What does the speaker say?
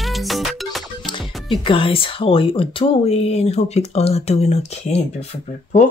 You guys, how are you all doing? Hope you all are doing okay, beautiful people.